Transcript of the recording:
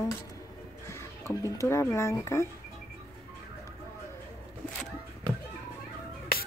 Con pintura blanca.